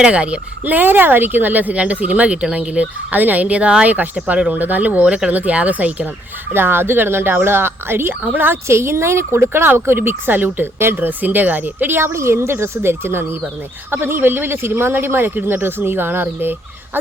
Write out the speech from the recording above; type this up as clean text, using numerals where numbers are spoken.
കാര്യം നേരെ വരിക്ക് നല്ല രണ്ട് സിനിമ കിട്ടണമെങ്കിൽ അതിന് അതിന്റേതായ കഷ്ടപ്പാടുകളുണ്ട്. നല്ലപോലെ കിടന്ന് ത്യാഗം സഹിക്കണം. അത് കിടന്നുകൊണ്ട് അവൾ ആ ചെയ്യുന്നതിന് കൊടുക്കണം അവൾക്ക് ഒരു ബിഗ് സല്യൂട്ട്. ഡ്രസ്സിന്റെ കാര്യം, എടി അവൾ എന്ത് ഡ്രസ്സ് ധരിച്ചെന്നാ നീ പറഞ്ഞത്? അപ്പോൾ നീ വലിയ വലിയ സിനിമാ നടിമാരൊക്കെ ഇടുന്ന ഡ്രസ്സ് നീ കാണാറില്ലേ? അത്?